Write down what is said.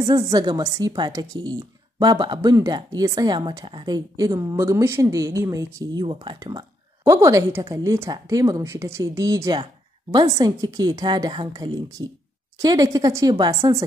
Zazzaga masifa take yi, babu abin da ya tsaya mata a rai irin murmushin da Yarima yake yi wa Fatima. Gwaggo Rahi ta kalle ta, ta yi murmushi ta ce, "Dija, ban san kike ta da hankalinki. Ke da kika ce ba son sa.